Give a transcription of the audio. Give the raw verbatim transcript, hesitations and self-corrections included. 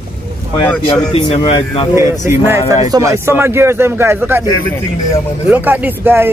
Fire tea, everything them right now, K F C, Yeah, it's nice. And the summer, summer gears them guys. Look at this. Everything there, man. Look at this guy.